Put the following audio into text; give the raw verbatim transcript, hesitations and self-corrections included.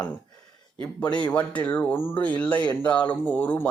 இப்படி இவற்றில் ஒன்று இல்லை என்றாலும் ஒரு.